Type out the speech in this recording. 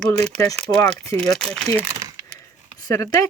Були теж по акції отакі сердечка.